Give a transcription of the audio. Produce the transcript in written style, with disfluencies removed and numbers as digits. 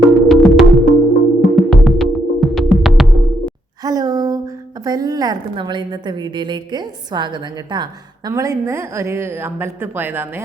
Hello, അപ്പോൾ എല്ലാവർക്കും നമ്മൾ ഇന്നത്തെ വീഡിയോയിലേക്ക് സ്വാഗതം കേട്ടോ. നമ്മൾ ഇന്ന് ഒരു അമ്പലത്തിൽ പോയതാന്നേ.